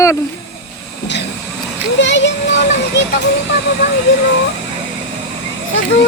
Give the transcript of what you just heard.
Hindi, ayun no. Nakikita ko yung pababa yun, oh. Sa dulo.